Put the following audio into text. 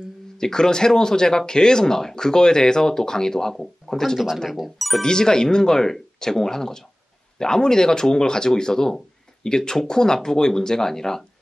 이제 그런 새로운 소재가 계속 나와요. 그거에 대해서 또 강의도 하고 콘텐츠도 만들고 그러니까 니즈가 있는 걸 제공을 하는 거죠. 근데 아무리 내가 좋은 걸 가지고 있어도 이게 좋고 나쁘고의 문제가 아니라.